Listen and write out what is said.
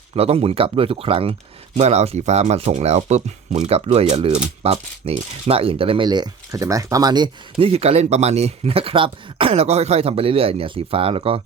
เราต้องหมุนกลับด้วยทุกครั้ง เมื่อเราเอาสีฟ้ามาส่งแล้วปุ๊บหมุนกลับด้วยอย่าลืมปั๊บนี่หน้าอื่นจะได้ไม่เละเข้าใจไหมประมาณนี้นี่คือการเล่นประมาณนี้นะครับ เราก็ค่อยๆทำไปเรื่อยๆเนี่ยสีฟ้าแล้วก็